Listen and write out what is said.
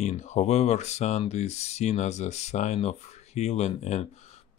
However, sand is seen as a sign of healing and